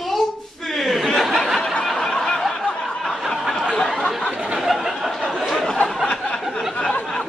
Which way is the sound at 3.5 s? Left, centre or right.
Left.